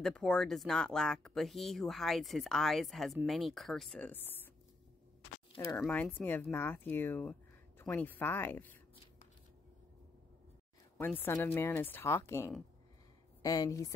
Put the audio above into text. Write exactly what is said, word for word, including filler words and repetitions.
The poor does not lack, but he who hides his eyes has many curses. It reminds me of Matthew twenty-five, when Son of Man is talking, and he says,